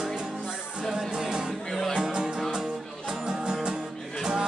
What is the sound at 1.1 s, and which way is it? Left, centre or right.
Music, centre.